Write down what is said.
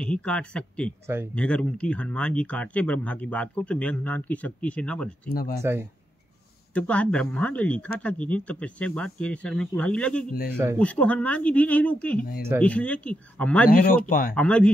नहीं काट सकते। सही। अगर उनकी हनुमान जी काटते ब्रह्मा की बात को तो मेघनाथ की शक्ति से न बचते। सही। तो कहा ब्रह्मा ने लिखा था कि तपस्या के बाद तेरे सर में कुल्हाड़ी लगेगी, उसको हनुमान जी भी नहीं रोके हैं। इसलिए कि मैं भी।